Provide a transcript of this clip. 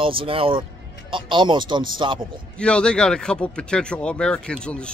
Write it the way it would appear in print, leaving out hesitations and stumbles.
An hour, almost unstoppable. You know, they got a couple potential All-Americans on this